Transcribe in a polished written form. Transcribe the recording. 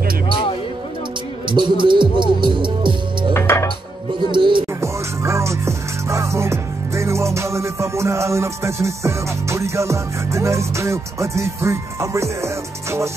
Brother man, brother man, brother man. I smoke, they know I'm wildin'. If I'm on the island, I'm snatching the cell. Brody got locked, the night is bail. Until he free, I'm raising hell. Tell my